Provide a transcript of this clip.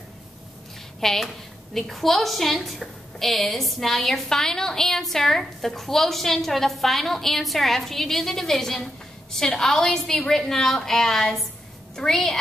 Okay, the quotient is, now your final answer, the quotient or the final answer after you do the division, should always be written out as 3.